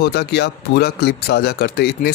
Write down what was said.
होता कि आप पूरा क्लिप साझा करते, इतने।